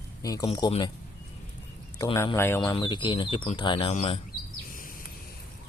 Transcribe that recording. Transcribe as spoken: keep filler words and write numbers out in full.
นี่กลมๆเนี่ย ตรงน้ำไหลออกมาเมื่อกี้เนี่ยที่ผมถ่ายน้ำมา